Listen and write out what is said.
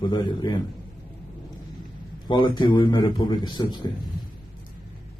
Dalje vrijeme. Hvala ti u ime Republike Srpske.